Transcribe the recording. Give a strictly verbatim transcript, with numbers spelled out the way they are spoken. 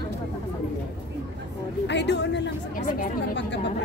Ay, doon na lang sa pagkababa.